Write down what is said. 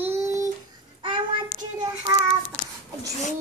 I want you to have a dream.